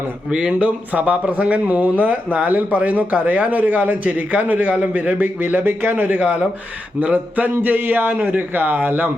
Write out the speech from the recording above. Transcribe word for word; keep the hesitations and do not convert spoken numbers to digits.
വീണ്ടും സഭാപ്രസംഗൻ മൂന്ന് നാലിൽ പറയുന്നു, കരയാൻ ഒരു കാലം, ചിരിക്കാൻ ഒരു കാലം, വിലപി വിലപിക്കാൻ ഒരു കാലം, നൃത്തം ചെയ്യാൻ ഒരു കാലം.